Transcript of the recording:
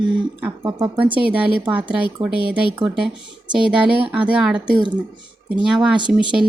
അപ്പപ്പം ചെയ്താൽ പാത്രമായിക്കോട്ടെ ഏതായിക്കോട്ടെ ചെയ്താൽ അത് ആടെ തീർന്ന്. പിന്നെ ഞാൻ വാഷിംഗ് മെഷീനിൽ.